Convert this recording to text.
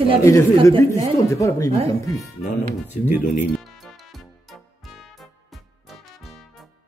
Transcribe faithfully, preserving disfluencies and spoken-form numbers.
Et le, et le but de l'histoire, n'était pas la polémique en plus. Non, non, c'était donner une